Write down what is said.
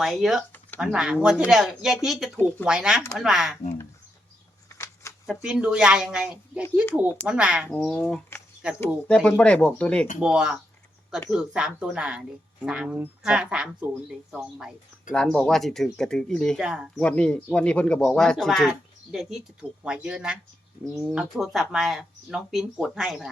วยเยอะ มันว่างวดที่แล้วยายทีจะถูกหวยนะมันว่า อืม จะปิ้นดูยายยังไงยายทีถูกมันว่า โอ้ ก็ถูก แต่เพิ่นบ่ได้บอกตัวเลข บัวก็ถูกสามตัวหน้าดิ3 530ดิสองใบ หลานบอกว่าสิถืกก็ถืกอีหลี จ้าง วดนี้เพิ่นก็บอกว่าสิถืก ยายที่จะถูกหวยเยอะนะ อืม เอาโทรศัพท์มาน้องปิ้นกดให้พะ